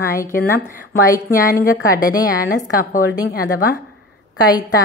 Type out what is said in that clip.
സഹായിക്കുന്ന വൈജ്ഞാനിക ഘടനയാണ് സ്കഫോൾഡിംഗ് അഥവാ കൈത്താങ്.